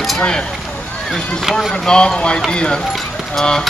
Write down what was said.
Plant. This was sort of a novel idea.